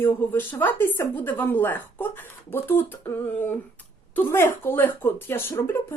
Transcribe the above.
Нього вишиватися буде вам легко, бо тут легко-легко, от я ж роблю.